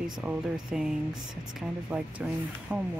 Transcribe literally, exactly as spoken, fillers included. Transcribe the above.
These older things, it's kind of like doing homework.